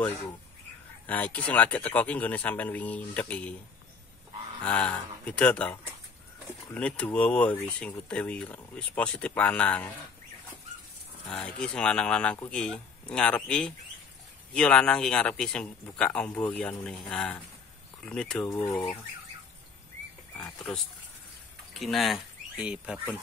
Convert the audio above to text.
Iku. Nah, iki sing lagi teko ki nggone sampean wingi ndek iki. Nah, beda to. Gulune dawa iki sing putih wi wis positif lanang. Nah, iki sing lanang-lanangku iki ngarep iki. Iki lanang iki ngarep iki sing buka ombo iki anune. Nah, gulune dawa. Nah, terus iki nah iki babon.